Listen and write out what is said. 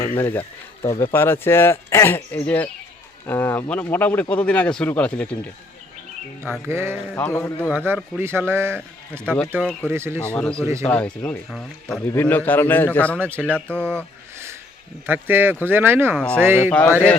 Manager. তো ব্যাপার হচ্ছে এই যে মানে মোটামুটি কতদিন আগে শুরু করা ছিল টিমটা? আগে 2020 সালে স্থাপিত করেছিলি, শুরু করেছিলি। মানে শুরু করা হয়েছিল নাকি? হ্যাঁ। তো বিভিন্ন কারণে ছেলে তো থাকতে খুঁজে নাই না, সেই বাইরে।